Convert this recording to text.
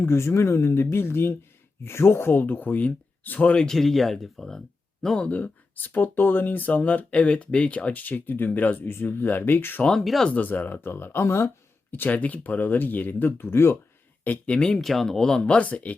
Gözümün önünde bildiğin yok oldu coin. Sonra geri geldi falan. Ne oldu? Spotta olan insanlar evet belki acı çekti dün, biraz üzüldüler. Belki şu an biraz da zarardalar ama içerideki paraları yerinde duruyor. Ekleme imkanı olan varsa.